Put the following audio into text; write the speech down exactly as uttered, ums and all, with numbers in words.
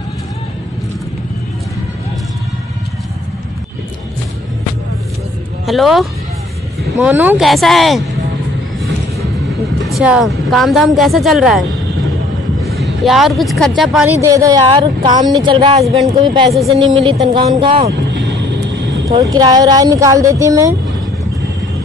Hello Monu, कैसा है? अच्छा, काम धाम कैसा चल रहा है? यार कुछ खर्चा पानी दे दो यार, काम नहीं चल रहा, हस्बैंड को भी पैसों से नहीं मिली तनख्वाह उनका, थोड़ा किराया उराया निकाल देती मैं।